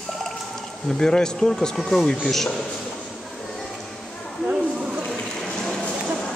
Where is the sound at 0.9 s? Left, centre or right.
Centre.